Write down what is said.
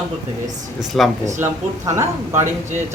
ইসলামপুর থেকে এসেছি। ইসলামপুর। ইসলামপুর থানা, বাড়ি হচ্ছে।